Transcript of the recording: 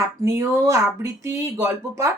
আপনিও আবৃত্তি, গল্প পাঠ।